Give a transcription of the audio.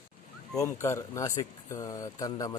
ಓಂಕಾರ್ ನಾಸಿಕ್ ತಂಡ.